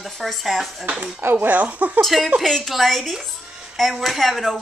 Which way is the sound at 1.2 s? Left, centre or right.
Right.